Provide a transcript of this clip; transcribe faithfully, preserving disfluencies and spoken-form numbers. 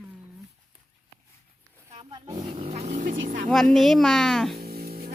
สามวันไม่ฉีดอีกครั้งหนึงไม่ฉีดสาม วันนี้มา